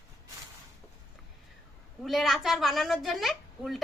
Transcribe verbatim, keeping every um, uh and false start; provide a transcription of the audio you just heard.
কুলের আচার বানানোর জন্য কুলটা।